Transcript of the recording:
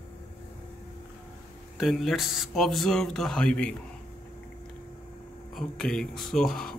Then let's observe the highway. Okay, so